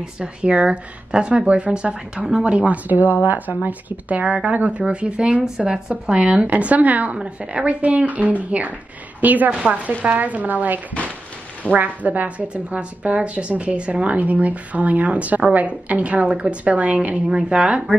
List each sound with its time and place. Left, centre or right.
0.2 s a woman's voice: centre
6.4 s a woman's voice: right